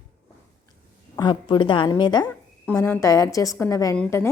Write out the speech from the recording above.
అప్పుడు దాని మీద మనం తయారు చేసుకున్న వెంటనే.